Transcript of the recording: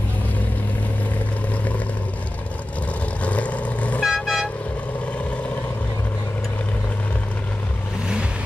(no speech)